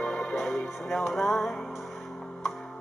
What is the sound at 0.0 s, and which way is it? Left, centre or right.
Music, centre.